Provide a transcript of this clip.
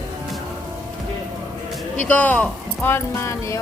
พี่ก็อ้อนมาเนี่ย